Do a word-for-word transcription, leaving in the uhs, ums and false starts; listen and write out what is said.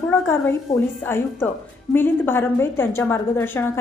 पूर्ण कारवाई पोलीस आयुक्त मिलिंद भारंबे त्यांच्या मार्गदर्शनाखाली.